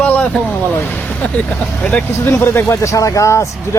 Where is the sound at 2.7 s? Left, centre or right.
Left.